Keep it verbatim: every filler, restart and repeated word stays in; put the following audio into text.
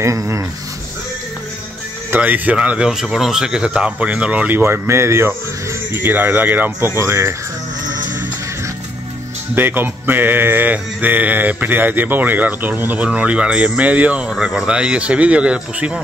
Tradicional de once por once, que se estaban poniendo los olivos en medio y que la verdad que era un poco de de, eh, de pérdida de tiempo, porque claro, todo el mundo pone un olivar ahí en medio. ¿Recordáis ese vídeo que pusimos?